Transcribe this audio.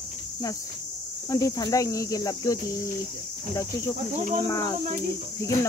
ལགས། འདི་ད་ལྟ་ངེད་ཀྱི་ལབ་རྒྱུ་དེ་ད་ལྟ་ཅོ་ཅོ་ཁོང་ཚོ་སྔོན་མ་གི་བོད་ཁྱིམ་ལ།